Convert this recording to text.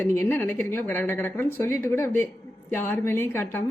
நீங்கள் என்ன நினைக்கிறீங்களோ கட கட கடன்னு சொல்லிட்டு கூட அப்படியே யார் மேலேயும் காட்டாமல்.